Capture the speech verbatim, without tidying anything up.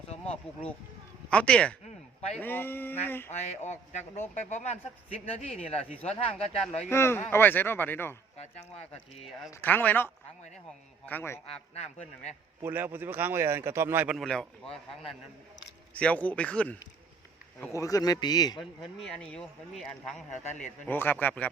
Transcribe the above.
สมอปลุกลูก เอาเตี้ย อืมไปออกนะไปออกจากโดมไปประมาณสักสิบนาทีนี่แหละสิสวนทางก็จานลอยอยู่ เออเอาไว้ใส่เนาะบัดนี้เนาะ ก็จังว่าก็ทีเอา ค้างไว้เนาะ ค้างไว้ในห้อง ค้างไว้ ห้องอาบน้ำเพิ่นน่ะไหม พูดแล้วพูดสิไปค้างไว้อันกระท่อมน้อยเพิ่นหมดแล้ว บ่ครั้งนั้นนั้น เสียวคุไปขึ้นเอาคุไปขึ้นไม่ปี เพิ่นเพิ่นมีอันนี้อยู่เพิ่นมีอันถังสแตนเลสเพิ่น โอ้ครับครับครับ